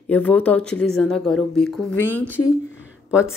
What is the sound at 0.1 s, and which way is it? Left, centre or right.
Speech, centre.